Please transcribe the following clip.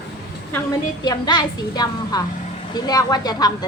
ช่างไม่ได้เตรียมได้สีดำค่ะ ทีแรกว่าจะทำแต่